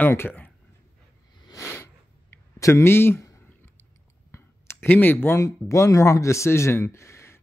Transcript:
I don't care. To me, he made one wrong decision.